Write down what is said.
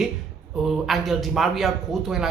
ဟို Angel Di Maria ဂိုးသွင်းလိုက